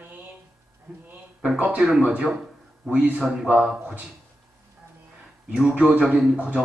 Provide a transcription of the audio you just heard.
그럼 껍질은 뭐죠? 위선과 고집, 유교적인 고정.